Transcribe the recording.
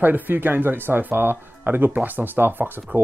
Played a few games on it so far. Had a good blast on Star Fox, of course.